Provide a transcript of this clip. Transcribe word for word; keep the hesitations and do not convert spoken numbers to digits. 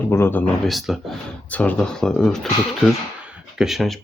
Burada naveslə, çardaqla örtülübdür. Qəşəng.